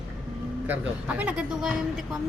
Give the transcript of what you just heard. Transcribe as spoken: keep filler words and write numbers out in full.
Kargaw. Apay nagadugay yung ti kwam.